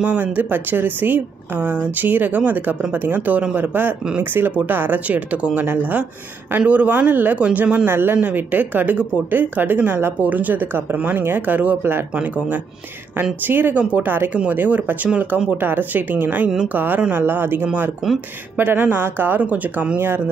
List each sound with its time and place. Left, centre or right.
0.0 s speech: right